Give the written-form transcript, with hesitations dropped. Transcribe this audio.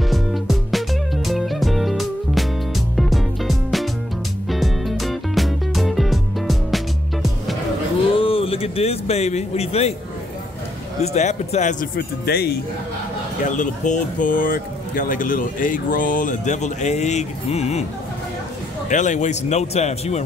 Ooh, look at this, baby. What do you think? This is the appetizer for today. Got a little pulled pork, got like a little egg roll, a deviled egg. Mm-hmm. Elle ain't wasting no time. She went